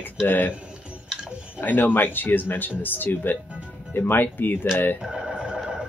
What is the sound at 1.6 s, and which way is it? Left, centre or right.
Speech, left.